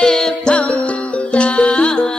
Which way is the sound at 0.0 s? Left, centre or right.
Centre.